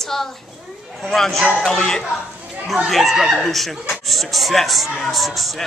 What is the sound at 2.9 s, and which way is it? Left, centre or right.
A woman's voice, centre.